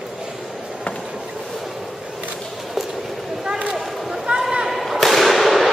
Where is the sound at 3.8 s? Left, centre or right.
Centre.